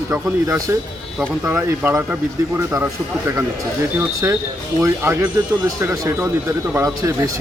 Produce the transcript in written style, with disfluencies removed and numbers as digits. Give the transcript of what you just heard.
যখন ঈদ আসে তখন তারা এই ভাড়াটা বৃদ্ধি করে তারা 70 টাকা নিচ্ছে, যেটি হচ্ছে ওই আগের যে 40 টাকা সেটাও নির্ধারিত বাড়াচ্ছে বেশি।